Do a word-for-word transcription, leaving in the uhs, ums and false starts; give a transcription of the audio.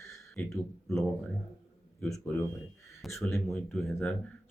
এইটো ল'ব পাৰে, ইউজ কৰিব পাৰে। একচুৱেলি মই দুহেজাৰ।